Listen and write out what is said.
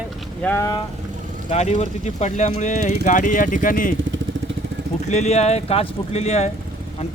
या गाडीवरती ती पडल्यामुळे ही गाडी या ठिकाणी फुटलेली आहे, काच फुटलेली आहे आणि.